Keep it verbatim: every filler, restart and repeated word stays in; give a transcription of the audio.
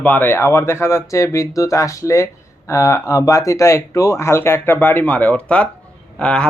বাড়ে। আবার দেখা যাচ্ছে বিদ্যুৎ আসলে বাতিটা একটু হালকা একটা বাড়ি মারে, অর্থাৎ।